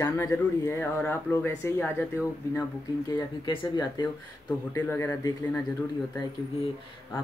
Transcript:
जानना ज़रूरी है। और आप लोग ऐसे ही आ जाते हो बिना बुकिंग के या फिर कैसे भी आते हो तो होटल वगैरह देख लेना ज़रूरी होता है, क्योंकि आप।